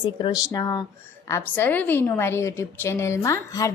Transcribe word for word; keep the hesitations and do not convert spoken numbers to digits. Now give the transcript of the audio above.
શ્રી કૃષ્ણ. આપ સર્વેનું મારી યુટ્યુબ ચેનલમાં હાર્દિક.